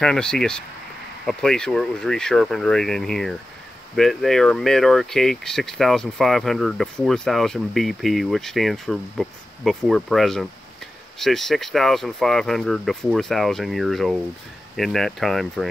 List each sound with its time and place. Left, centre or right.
0.0 s speech: centre